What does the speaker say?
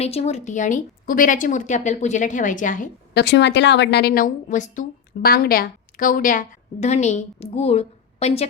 मूर्ती आणि कुबेराची मूर्ती आपल्याला पूजेला ठेवायची आहे. लक्ष्मी मातेला आवडणारे 9 वस्तू: बांगड्या, कवड्या, धने, गूळ, पंच.